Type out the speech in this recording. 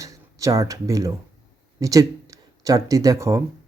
Chart below. নিচের চার্টটি দেখো।